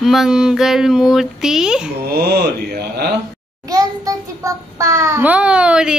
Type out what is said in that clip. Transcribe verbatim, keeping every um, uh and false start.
Mangal Murti Morya. Ganpati Bappa Morya.